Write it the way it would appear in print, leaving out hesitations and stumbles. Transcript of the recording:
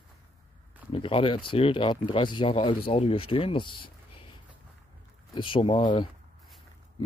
Mir gerade erzählt, er hat ein 30 Jahre altes Auto hier stehen. Das ist schon mal.